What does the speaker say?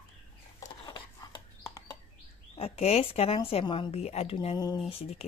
Okey, sekarang saya mau ambil adunan ini sedikit.